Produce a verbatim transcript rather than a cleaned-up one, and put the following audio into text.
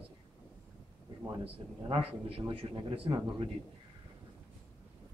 Žmonės ir nerašo jums žinučių ir negrasina nužudyt.